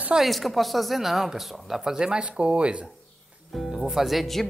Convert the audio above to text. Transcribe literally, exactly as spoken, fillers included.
Só isso que eu posso fazer não, pessoal. Dá pra fazer mais coisa. Eu vou fazer de